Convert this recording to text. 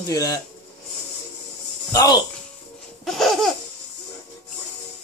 Do that. Oh!